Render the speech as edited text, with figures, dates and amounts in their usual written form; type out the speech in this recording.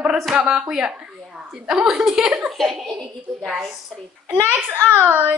Pernah suka sama aku ya? Iya. Cinta monyet. Jadi gitu guys cerita. Next on.